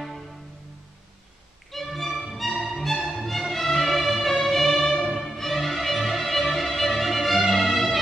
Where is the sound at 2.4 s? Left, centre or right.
Centre.